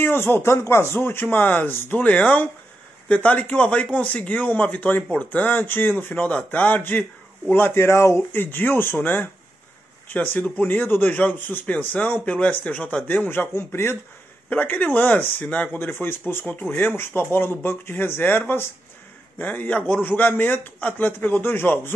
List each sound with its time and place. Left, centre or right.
0.0 s speech: left
1.9 s speech: left
4.7 s speech: left
5.0 s speech: left
10.4 s speech: centre
10.7 s speech: left
13.3 s speech: left
14.5 s speech: left